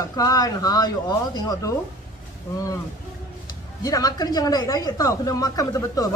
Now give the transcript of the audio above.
Kan, ha, you all tengok tu. Dia nak makan ni jangan diet-diet tau. Kena makan betul-betul.